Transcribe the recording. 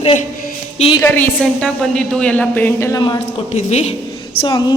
ಅಂದರೆ ಈಗ ರೀಸೆಂಟಾಗಿ ಬಂದಿದ್ದು, ಎಲ್ಲ ಪೇಂಟೆಲ್ಲ ಮಾಡಿಸ್ಕೊಟ್ಟಿದ್ವಿ. ಸೊ ಹಂಗೆ.